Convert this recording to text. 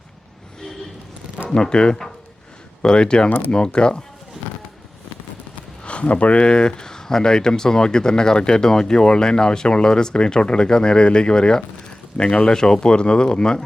നോക്ക്, വെറൈറ്റിയാണ്, നോക്കുക. അപ്പോഴേ അതിന്റെ ഐറ്റംസ് നോക്കി തന്നെ കറക്റ്റായിട്ട് നോക്കി ഓൺലൈൻ ആവശ്യമുള്ളവർ സ്ക്രീൻഷോട്ട് എടുക്കുക, നേരെ ഇതിലേക്ക് വരിക. നിങ്ങളുടെ ഷോപ്പ് വരുന്നത് ഒന്ന്.